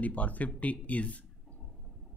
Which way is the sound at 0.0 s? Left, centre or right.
Left.